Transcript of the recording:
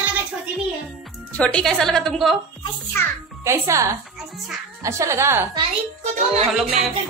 छोटी भी है। छोटी कैसा लगा तुमको? अच्छा। कैसा? अच्छा। अच्छा लगा। तो हम लोग ने।